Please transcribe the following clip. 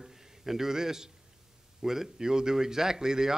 and do this with it, you'll do exactly the